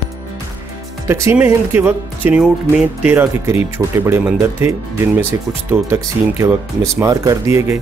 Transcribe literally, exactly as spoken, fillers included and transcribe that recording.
तकसीम हिंद के वक्त चिन्योट में तेरह के करीब छोटे बड़े मंदिर थे, जिनमें से कुछ तो तकसीम के वक्त मिसमार कर दिए गए।